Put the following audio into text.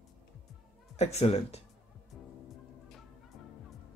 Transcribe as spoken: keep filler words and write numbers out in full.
Excellent.